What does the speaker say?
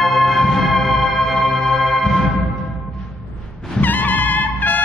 (no speech)